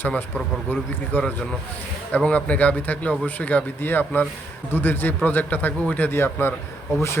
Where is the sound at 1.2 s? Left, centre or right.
Centre.